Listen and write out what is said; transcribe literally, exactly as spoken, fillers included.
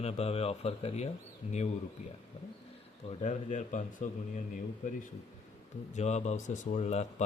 ભાવે ઓફર કર્યા? નેવું રૂપિયા, બરાબર. તો અઢાર હજાર પાંચસો ગુણ્યા નેવું કરીશું તો જવાબ આવશે સોળ લાખ.